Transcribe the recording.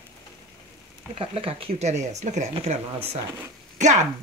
Look how cute that is. Look at that. Look at that on the other side. God.